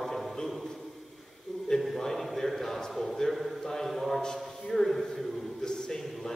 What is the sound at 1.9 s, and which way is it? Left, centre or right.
A man's voice, centre.